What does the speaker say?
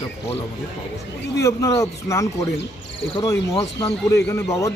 ফল আমাদের পাবো। যদি আপনারা স্নান করেন, এখানেও এই মহাস্নান করে এখানে বাবার।